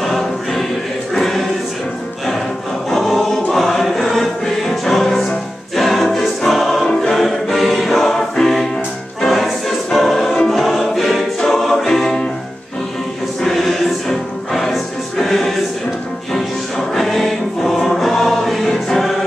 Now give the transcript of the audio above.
3 days risen, let the whole wide earth rejoice. Death is conquered, we are free. Christ has won the victory. He is risen, Christ is risen, he shall reign for all eternity.